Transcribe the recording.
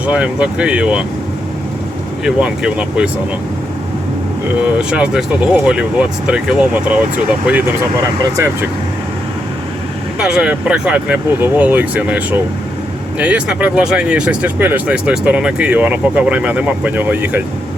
Під'їжджаємо до Києва. Іванків написано. Зараз десь тут Гоголів 23 кілометри отсюда. Поїдемо, заберемо прицепчик. Даже брехать не буду, в OLX знайшов. Не, є на предложении шестишпилечний з тої сторони Києва, але поки время нема по нього їхати.